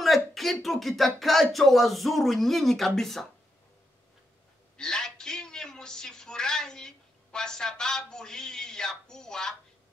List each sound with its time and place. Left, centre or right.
0.0 s speech: centre
4.7 s a woman's voice: centre